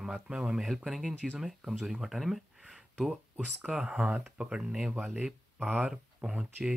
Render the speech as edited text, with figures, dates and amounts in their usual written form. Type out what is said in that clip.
परमात्मा है वो हमें हेल्प करेंगे इन चीज़ों में, कमज़ोरी को हटाने में। तो उसका हाथ पकड़ने वाले पार पहुँचे।